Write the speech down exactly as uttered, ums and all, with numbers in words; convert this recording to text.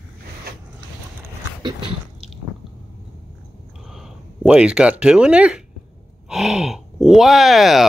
Wait, he's got two in there? Oh, wow.